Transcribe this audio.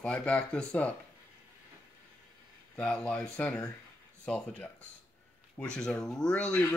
If I back this up, that live center self-ejects, which is a really,